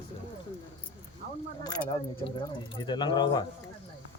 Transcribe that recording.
इथं लंगरा उभा.